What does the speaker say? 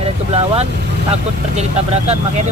Ke Belawan, takut terjadi tabrakan, makanya dia.